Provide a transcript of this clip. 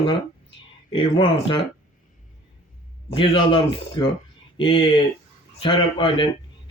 Bu hafta cezalarımız tutuyor. Serhat Maden.